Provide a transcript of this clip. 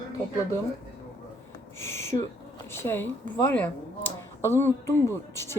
Topladığım şu şey var ya, adını unuttum bu çiçeği.